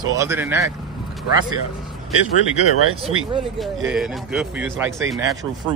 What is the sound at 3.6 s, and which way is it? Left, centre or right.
A man's voice, centre.